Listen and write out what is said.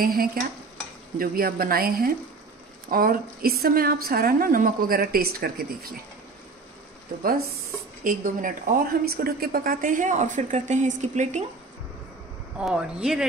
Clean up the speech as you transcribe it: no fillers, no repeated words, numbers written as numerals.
हैं क्या जो भी आप बनाए हैं। और इस समय आप सारा ना नमक वगैरह टेस्ट करके देख लें। तो बस 1-2 मिनट और हम इसको ढक के पकाते हैं और फिर करते हैं इसकी प्लेटिंग। और ये।